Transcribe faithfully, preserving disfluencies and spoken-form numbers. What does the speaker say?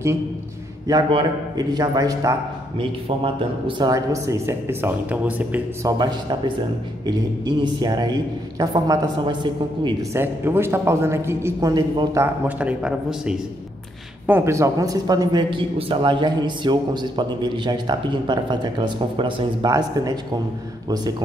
Aqui. E agora ele já vai estar meio que formatando o celular de vocês, certo, pessoal? Então você só basta estar precisando ele iniciar aí que a formatação vai ser concluída, certo? Eu vou estar pausando aqui e quando ele voltar mostrarei para vocês. Bom, pessoal, como vocês podem ver aqui, o celular já reiniciou. Como vocês podem ver, ele já está pedindo para fazer aquelas configurações básicas, né, de como você